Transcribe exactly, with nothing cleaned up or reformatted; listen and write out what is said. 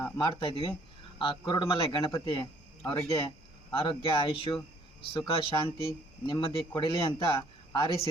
ಮಾಡ್ತಾಯಿದ್ದೀವಿ. ಆ ಕುರುಡುಮಲೆ ಗಣಪತಿ ಅವರಿಗೆ ಆರೋಗ್ಯ, ಆಯುಷು, ಸುಖ, ಶಾಂತಿ, ನೆಮ್ಮದಿ ಕೊಡಲಿ ಅಂತ ಹಾರೈಸಿ.